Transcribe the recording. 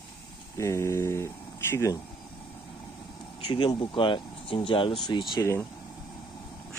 2 gün. 2 gün bu cincərli su içirin.